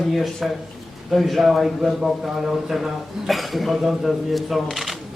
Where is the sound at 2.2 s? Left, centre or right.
Centre.